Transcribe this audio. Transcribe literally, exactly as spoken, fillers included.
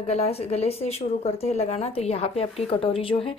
गला गले से शुरू करते हैं लगाना तो यहाँ पे आपकी कटोरी जो है।